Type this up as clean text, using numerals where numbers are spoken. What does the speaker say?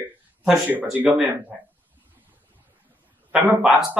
થશે, પછી ગમે એમ થાય. તમે પાસ.